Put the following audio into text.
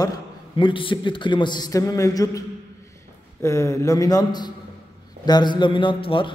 Multisplit klima sistemi mevcut. Laminant, derzi laminant var.